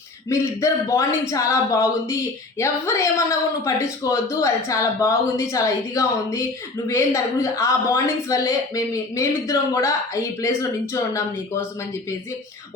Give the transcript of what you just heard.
మీ ఇద్దరు బాండింగ్ చాలా బాగుంది. ఎవరు ఏమన్నా కూడా నువ్వు పట్టించుకోవద్దు, అది చాలా బాగుంది, చాలా ఇదిగా ఉంది, నువ్వేం దాని గురించి ఆ బాండింగ్స్ వల్లే మేమిద్దరం కూడా ఈ ప్లేస్లో నించొని ఉన్నాం నీకోసం అని చెప్పేసి.